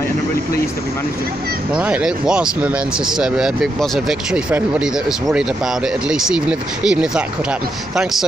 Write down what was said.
And I'm really pleased that we managed it. All right, it was momentous. It was a victory for everybody that was worried about it, at least, even if that could happen. Thanks so